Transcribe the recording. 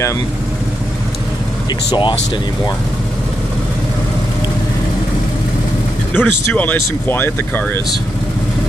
exhaust anymore. Notice too how nice and quiet the car is.